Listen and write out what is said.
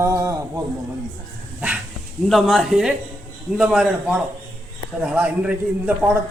போதும் போதும். இந்த மாதிரியான பாடம் சரிங்களா? இன்றைக்கு இந்த பாடத்தை.